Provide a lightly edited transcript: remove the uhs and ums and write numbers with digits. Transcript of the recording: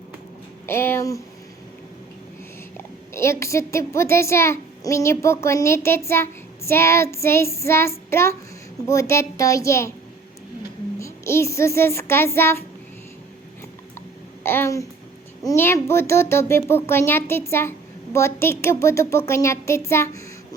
Якщо ти будеш мені поклонитися, цей царство буде твоє. Ісус сказав, не буду тобі поклонятися, бо тільки буду поклонятися.